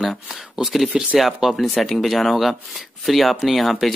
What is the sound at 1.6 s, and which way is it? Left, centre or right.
Speech, centre.